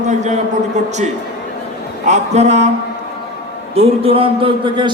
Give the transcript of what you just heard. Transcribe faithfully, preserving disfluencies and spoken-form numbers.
জ্ঞাপন করছি। আপনারা দূর দূরান্ত থেকে।